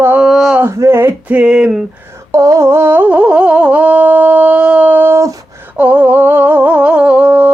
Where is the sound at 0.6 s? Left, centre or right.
Right.